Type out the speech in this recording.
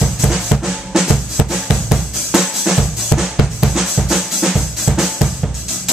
(no speech)